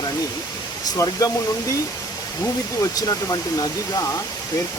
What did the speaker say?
అని స్వర్గము నుండి భూమికి వచ్చినటువంటి నదిగా.